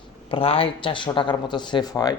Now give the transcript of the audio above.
প্রায় 400 টাকার মতো সেভ হয়।